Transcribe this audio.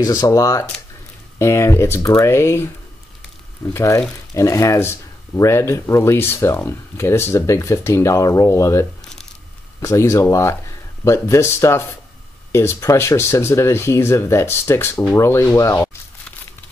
This a lot, and it's gray, okay, and it has red release film. Okay, this is a big $15 roll of it because I use it a lot. But this stuff is pressure sensitive adhesive that sticks really well.